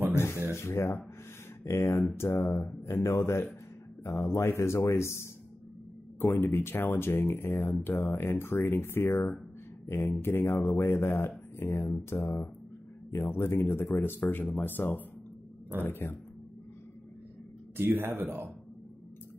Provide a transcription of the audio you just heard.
One right there. Yeah. And know that life is always going to be challenging, and creating fear and getting out of the way of that, and living into the greatest version of myself that I can. Do you have it all?